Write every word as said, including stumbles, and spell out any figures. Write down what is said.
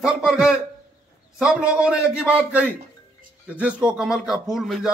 स्थल पर गए, सब लोगों ने एक ही बात कही कि जिसको कमल का फूल मिल जाए।